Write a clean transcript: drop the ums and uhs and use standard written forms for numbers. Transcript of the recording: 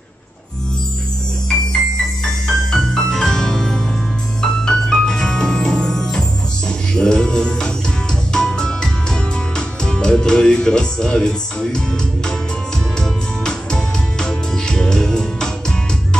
Сюжет мэтра и красавицы уже.